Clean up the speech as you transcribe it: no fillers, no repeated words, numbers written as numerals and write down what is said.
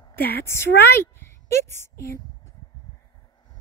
That's right. It's